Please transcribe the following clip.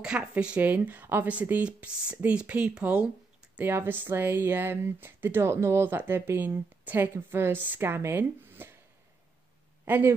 Catfishing, obviously these people, they obviously they don't know that they're being taken for scamming. Anyway.